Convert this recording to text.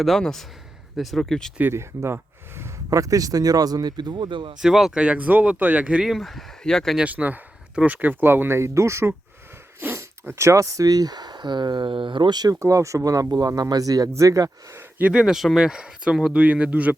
Да, у нас десь років 4, да. Практично ні разу не підводила. Сівалка як золото, як грім. Я, звісно, трошки вклав у неї душу, час свій, гроші вклав, щоб вона була на мазі як дзига. Єдине, що ми в цьому году її не дуже.